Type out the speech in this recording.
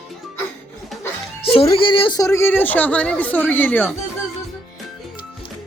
Soru geliyor, soru geliyor. Şahane bir soru geliyor.